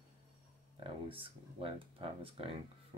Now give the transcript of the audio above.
That was where the power is going.